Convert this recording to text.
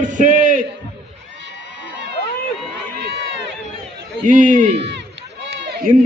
Sheikh. ఈ.